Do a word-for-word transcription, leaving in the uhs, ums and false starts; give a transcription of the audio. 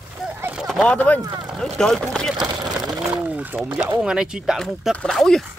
បទៅវិញនេះទៅគូទៀតអូចំយ៉ាអូថ្ងៃនេះជីកដាក់ក្នុងទឹកបដ ாய்។